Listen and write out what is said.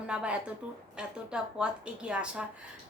না বা এতটা পথ এগিয়ে আসা।